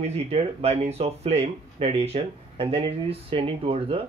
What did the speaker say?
Is heated by means of flame radiation and then it is sending towards the